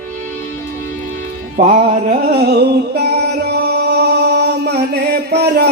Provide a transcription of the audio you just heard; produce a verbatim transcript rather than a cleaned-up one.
પાર ઉતારો મને પર.